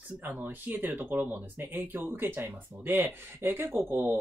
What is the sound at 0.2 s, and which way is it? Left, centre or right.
Speech, right.